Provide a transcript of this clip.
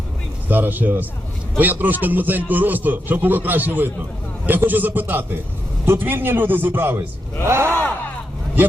Зараз ще раз. Бо я трошки низенького росту, щоб було краще видно. Я хочу запитати, тут вільні люди зібрались? Так!